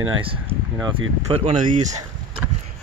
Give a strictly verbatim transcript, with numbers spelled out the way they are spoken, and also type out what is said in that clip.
Nice. You know, if you put one of these